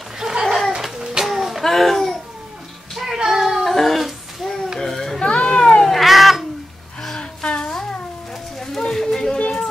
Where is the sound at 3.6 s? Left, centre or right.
Centre.